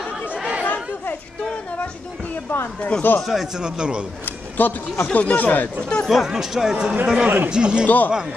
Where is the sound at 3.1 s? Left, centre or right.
Left.